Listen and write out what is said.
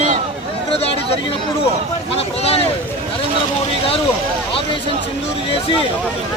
ఉగ్రదాడి జరిగినప్పుడు మన ప్రధాని నరేంద్ర మోడీ గారు ఆపరేషన్ సింధూర్ చేసి.